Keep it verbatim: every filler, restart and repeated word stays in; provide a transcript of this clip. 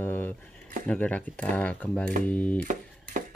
Negara kita kembali.